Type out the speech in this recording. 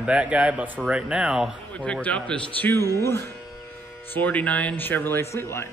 That guy, but for right now, what we picked up is two 49 Chevrolet Fleetline.